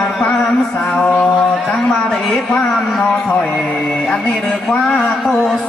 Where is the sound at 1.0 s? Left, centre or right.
Left.